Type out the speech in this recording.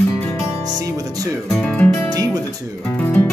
C with a 2, D with a 2.